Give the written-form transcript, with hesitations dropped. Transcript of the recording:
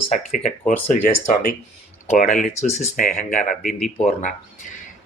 Certificate కోర్సులు చేస్తోంది. కోడల్ని చూసి స్నేహంగా నవ్వింది పూర్ణ.